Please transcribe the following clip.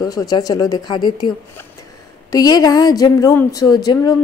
तो सोचा चलो दिखा देती हूँ। तो ये रहा gym room. So gym room.